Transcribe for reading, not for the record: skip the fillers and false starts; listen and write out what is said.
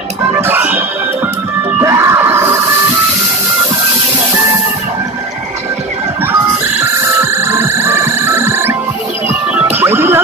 レベルア